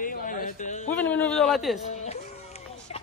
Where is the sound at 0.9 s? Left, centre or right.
Centre.